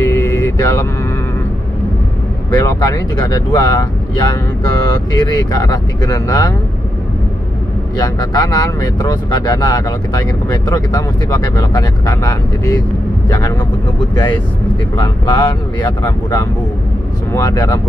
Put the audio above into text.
Di dalam belokan ini juga ada dua, yang ke kiri ke arah Tegineneng, yang ke kanan Metro Sukadana. Kalau kita ingin ke Metro, kita mesti pakai belokannya ke kanan. Jadi jangan ngebut-ngebut guys, mesti pelan-pelan, lihat rambu-rambu. Semua ada rambu.